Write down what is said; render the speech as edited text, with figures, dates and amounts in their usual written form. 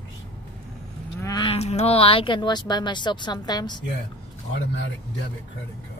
No, I can wash by myself sometimes. Yeah, automatic debit credit card.